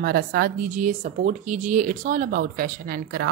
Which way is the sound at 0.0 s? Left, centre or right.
Right.